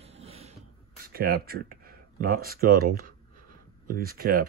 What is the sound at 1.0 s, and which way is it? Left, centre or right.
Speech, right.